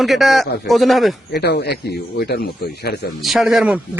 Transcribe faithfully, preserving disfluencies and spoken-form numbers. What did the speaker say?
এটা ওজন হবে? এটাও একই, ওইটার মতোই সাড়ে চার মণ। সাড়ে চার মন।